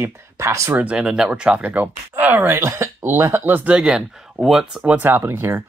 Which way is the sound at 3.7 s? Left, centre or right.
Centre.